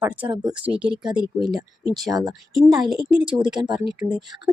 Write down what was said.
പടച്ച റബ്ബ് സ്വീകരിക്കാതിരിക്കുകയില്ല ഇൻഷാ അല്ലാ. എന്തായാലും എങ്ങനെ ചോദിക്കാൻ പറഞ്ഞിട്ടുണ്ട്. അപ്പോൾ.